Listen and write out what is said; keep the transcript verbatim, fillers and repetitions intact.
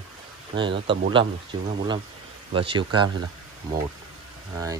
Này nó tầm bốn mươi lăm rồi, chiều ngang bốn mươi lăm và chiều cao thì là một, hai.